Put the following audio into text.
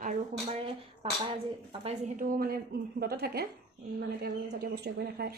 আৰু সোমবাৰে পাপাই যিহেতু মানে ব্ৰত থাকে, মানে তেলজাতীয় বস্তু একোৱে নাখায়।